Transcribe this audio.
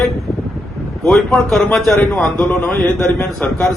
કોઈ પણ કર્મચારીનું આંદોલન હોય એ દરમિયાન સરકાર.